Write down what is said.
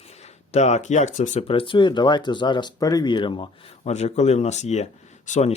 Так, як це все працює, давайте зараз перевіримо. Отже, коли в нас є сонячна